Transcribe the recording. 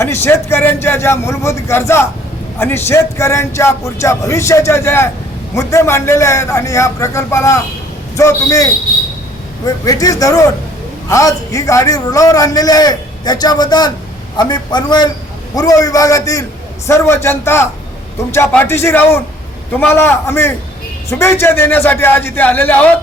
आणि शेतकऱ्यांच्या ज्या मूलभूत गरजा आणि शेतकऱ्यांच्या पुढच्या भविष्याच्या ज्या मुद्दे मांडलेले आहेत आणि ह्या प्रकल्पाला जो तुम्ही वेठीस धरून आज ही गाडी रुळावर आणलेली आहे, त्याच्याबद्दल आम्ही पनवेल पूर्व विभागातील सर्व जनता तुमच्या पाठीशी राहून तुम्हाला आम्ही शुभेच्छा देण्यासाठी आज इथे आलेले आहोत.